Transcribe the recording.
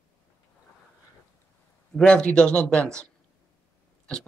Gravity does not bend. As